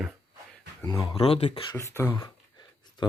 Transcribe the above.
Виноградик, що став.